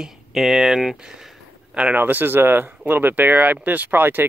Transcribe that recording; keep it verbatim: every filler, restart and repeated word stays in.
In, I don't know, this is a little bit bigger. I just probably take